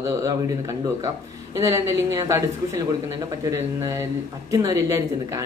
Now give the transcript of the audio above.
അത് ആ വീഡിയോ ഒന്ന് കണ്ടു നോക്കാം. എന്തായാലും എന്റെ ലിങ്ക് ഞാൻ ഡിസ്ക്രിപ്ഷനിൽ കൊടുക്കുന്നുണ്ട്. പറ്റുന്നവരെല്ലാവരും ചെന്ന് കാണുക.